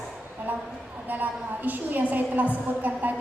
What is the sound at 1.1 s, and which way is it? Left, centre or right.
A woman's voice, right.